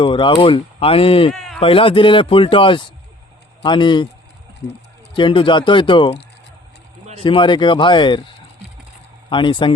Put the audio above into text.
राहुल आणि पहिलाच दिलेला फुल टॉस आणि चेंडू जातोय तो सीमारेखा बाहेर आणि संघ.